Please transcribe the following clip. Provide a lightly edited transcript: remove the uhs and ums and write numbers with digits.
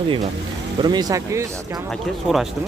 Deyman. 1800 aka so'rashdimi?